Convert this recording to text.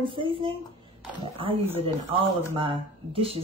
Seasoning, but I use it in all of my dishes.